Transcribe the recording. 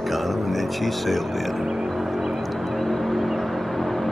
On 'em, and then she sailed in.